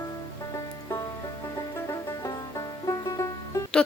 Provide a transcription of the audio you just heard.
তো।